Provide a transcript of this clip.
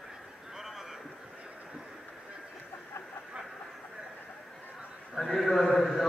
Победу одержал.